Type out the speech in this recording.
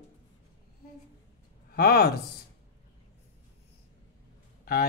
Horse.